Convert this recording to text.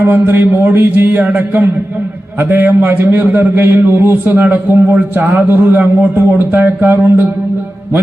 പ്രധാനമന്ത്രി മോഡിജി അടക്കം അദ്ദേഹം അജ്മീർ ദർഗയിൽ ഉറൂസ് നടക്കുമ്പോൾ ചാദർ അങ്ങോട്ട് കൊടുത്തയക്കാറുണ്ട്.